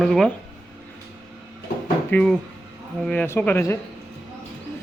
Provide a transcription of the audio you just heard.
હતું. હા, પીવું. હવે આ શું કરે છે?